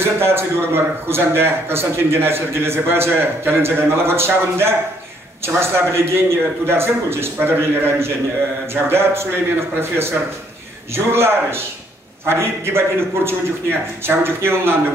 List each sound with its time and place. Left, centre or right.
0.0 s a man's voice: right